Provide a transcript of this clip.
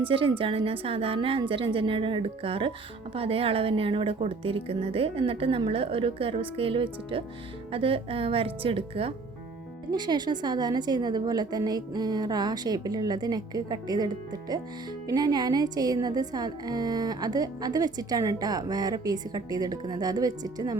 5.5 ഇഞ്ചാണ്. ഞാൻ സാധാരണ 5.5 ഇഞ്ച് തന്നെയാണ് എടുക്കാറ്. അപ്പോൾ അതേ അളവ് തന്നെയാണ് ഇവിടെ കൊടുത്തിരിക്കുന്നത്. എന്നിട്ട് നമ്മൾ ഒരു കർവ് സ്കെയിൽ വെച്ചിട്ട് അത് വരച്ചെടുക്കുക. അതിനുശേഷം സാധാരണ ചെയ്യുന്നത് പോലെ തന്നെ റാ ഷേപ്പിലുള്ളത് നെക്ക് കട്ട് ചെയ്തെടുത്തിട്ട് പിന്നെ ഞാൻ ചെയ്യുന്നത് അത് വെച്ചിട്ടാണ് കേട്ടോ വേറെ പീസ് കട്ട് ചെയ്തെടുക്കുന്നത്. അത് വെച്ചിട്ട് നമ്മൾ